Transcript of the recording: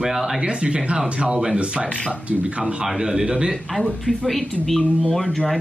Well, I guess you can kind of tell when the sides start to become harder a little bit. I would prefer it to be more dry.